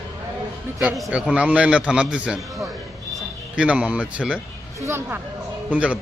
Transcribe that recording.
ঢুকিয়ে দিছে। এখন আপনার না থানাত দিছেন? হয়। কি নাম আপনার ছেলে? সুজন পাল। কোন জায়গা?